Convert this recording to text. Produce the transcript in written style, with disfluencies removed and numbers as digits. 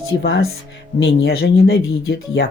вас, Мене же ненавидит, яко